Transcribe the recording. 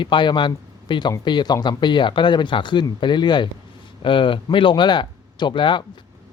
ไปประมาณปี2ปี2-3ปีอ่ะก็น่าจะเป็นขาขึ้นไปเรื่อยๆ เออไม่ลงแล้วแหละ จบแล้ว